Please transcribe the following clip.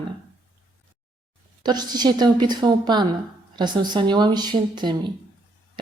Tocz dzisiaj tę bitwę u Pana, razem z aniołami świętymi.